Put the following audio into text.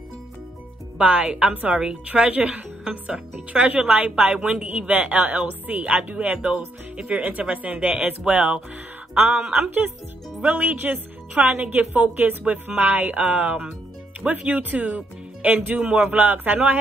by, I'm sorry, Treasure Life by Wendy Eyvette LLC. I do have those if you're interested in that as well. I'm just really just trying to get focused with my with YouTube and do more vlogs. I know I